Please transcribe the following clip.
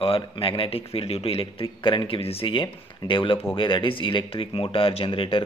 और magnetic field due to electric current की वजह से ये डेवलप हो गए, that is electric motor, generator,